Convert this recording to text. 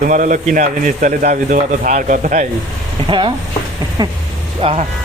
তোমার হলো কিনা জিনিস, তাহলে দাবি দেওয়া তো থার কথাই। হ্যাঁ।